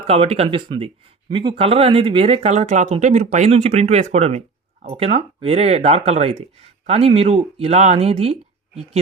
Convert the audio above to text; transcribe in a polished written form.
కాబట్టి కనిపిస్తుంది. మీకు కలర్ అనేది వేరే కలర్ క్లాత్ ఉంటే మీరు పైనుంచి ప్రింట్ వేసుకోవడమే, ఓకేనా? వేరే డార్క్ కలర్ అయితే. కానీ మీరు ఇలా అనేది ఈ